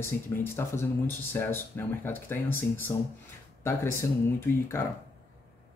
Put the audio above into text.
Recentemente, está fazendo muito sucesso, né? Um mercado que está em ascensão, está crescendo muito e, cara,